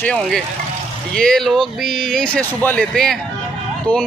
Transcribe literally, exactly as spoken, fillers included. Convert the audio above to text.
होंगे। ये लोग भी यहीं से सुबह लेते हैं तो।